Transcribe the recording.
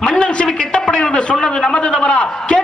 மன்னன் செவி கெட்டப்படுகிறது. சொன்னது நமது தவறா?